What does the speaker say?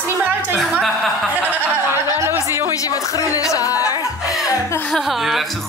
Niet meer uit, hè, jongen? Daar loopt een jongetje met groen in zijn haar. Je hebt echt zo'n